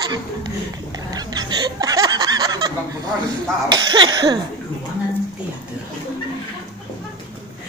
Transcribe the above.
Ruangan teater.